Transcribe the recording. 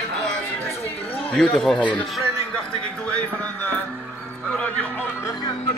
Beautiful Holland. Planning dacht ik, ik doe even een.